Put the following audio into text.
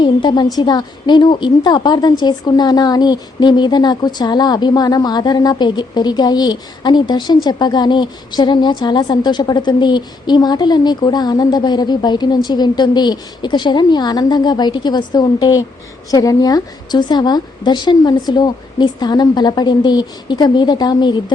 ఇంత మంచిదా, నేను ఇంత అపార్థం చేసుకున్నానా అని నీ మీద నాకు చాలా అభిమానం, ఆదరణ పెరిగాయి అని దర్శన్ చెప్పగానే శరణ్య చాలా సంతోషపడుతుంది. ఈ మాటలన్నీ కూడా ఆనంద భైరవి బయటి నుంచి వింటుంది. ఇక శరణ్య ఆనందంగా బయటికి వస్తూ ఉంటే, శరణ్య చూసావా, దర్శన్ మనసులో నీ స్థానం బలపడింది. ఇక మీదట మీరిద్దరు.